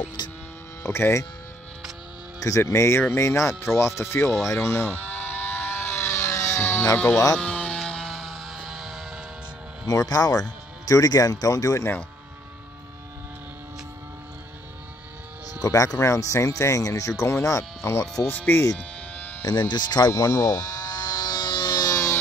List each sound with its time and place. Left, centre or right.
0.2 s a sound: left
0.8 s speech: left
2.4 s speech: left
4.6 s vehicle: centre
7.3 s a sound: centre
9.8 s speech: left
15.6 s speech: left
18.2 s speech: left
18.8 s a sound: left
19.4 s speech: left
20.1 s a sound: left
21.9 s siren: left